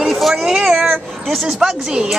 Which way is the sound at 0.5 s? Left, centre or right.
Centre.